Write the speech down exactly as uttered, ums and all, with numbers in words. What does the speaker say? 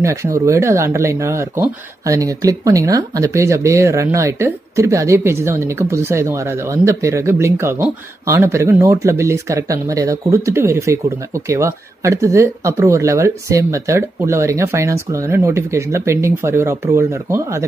Action ஒரு word, அது அண்டர்லைனாக இருக்கும். அதை நீங்கள் கிளிக் பண்ணிங்கன்னா அந்த பேஜ் அப்படியே ரன் ஆகிட்டு திருப்பி அதே பேஜ் தான் வந்து நிற்கும், புதுசாக எதுவும் வராது. வந்த பிறகு பிளிங்க் ஆகும். ஆன பிறகு நோட்டில் bill is correct அந்த மாதிரி ஏதாவது கொடுத்துட்டு வெரிஃபை கொடுங்க. ஓகேவா? அடுத்தது approver level, same method. உள்ள வரீங்க, ஃபைனான்ஸ்குள்ள வந்து நோட்டிஃபிகேஷனில் bending for your அப்ரூவல்னு இருக்கும். அதை.